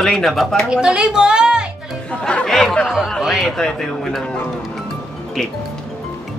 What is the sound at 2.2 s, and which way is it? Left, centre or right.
Speech, centre.